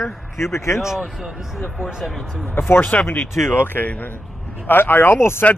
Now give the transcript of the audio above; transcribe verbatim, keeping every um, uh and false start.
Cubic inch? No, so this is a four seventy-two. A four seventy-two, okay. I, I almost said